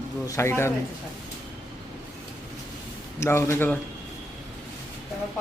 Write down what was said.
তো শাড়িটা দাও, রেখে দাও।